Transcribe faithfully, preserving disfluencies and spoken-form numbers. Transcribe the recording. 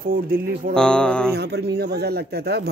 Fort, Delhi fort, यहाँ पर मीना बाजार लगता था।